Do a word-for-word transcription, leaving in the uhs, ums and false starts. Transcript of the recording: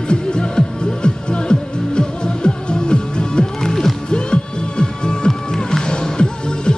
知道，愛令我動你。